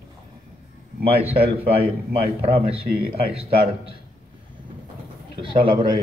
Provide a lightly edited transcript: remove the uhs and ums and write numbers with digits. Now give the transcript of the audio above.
Myself, my promise, I start to celebrate.